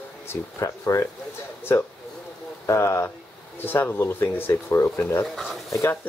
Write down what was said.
to prep for it. So, just have a little thing to say before I open it up. I got